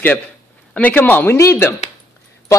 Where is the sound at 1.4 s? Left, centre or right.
Left.